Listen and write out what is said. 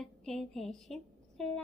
이렇게 대신.